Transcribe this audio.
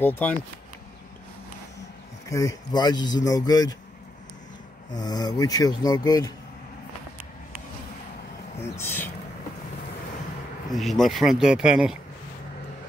Full time. Okay, visors are no good. Windshield's no good. There's your left front door panel.